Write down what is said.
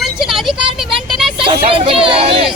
ఉంచిన అధికారిని వెంటనే సస్పెండ్ చేయాలి.